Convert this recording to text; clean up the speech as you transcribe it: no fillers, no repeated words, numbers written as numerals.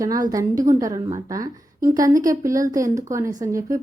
జనాలు దండిగుంటారనమాట. ఇంక అందుకే పిల్లలతో ఎందుకు అనేసి అని చెప్పి.